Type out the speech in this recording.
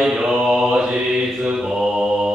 如実語。